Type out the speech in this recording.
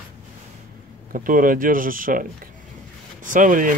которая держит шарик. Со временем.